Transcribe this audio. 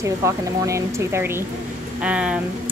2 o'clock in the morning, 2:30.